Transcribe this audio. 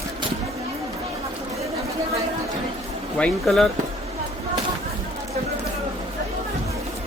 Wine colour.